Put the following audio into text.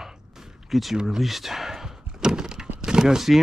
Get you released. You guys see